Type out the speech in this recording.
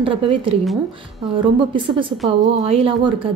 பண்ணுறப்பவே தெரியும், ரொம்ப பிசுபிசுப்பாவோ ஆயிலாவோ இருக்காது.